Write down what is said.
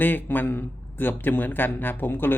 เลขมันเกือบจะเหมือนกันนะผมก็เลย